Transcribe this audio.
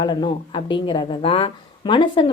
வாழணும் அப்படிங்கிறத தான் மனுஷங்க.